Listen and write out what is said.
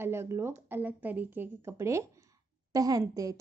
अलग लोग अलग तरीके के कपड़े पहनते हैं।